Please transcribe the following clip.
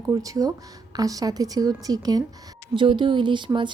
করছিল, আর সাথে ছিল চিকেন। যদিও ইলিশ মাছ।